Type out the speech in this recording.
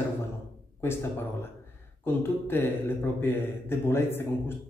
Questa parola, con tutte le proprie debolezze, con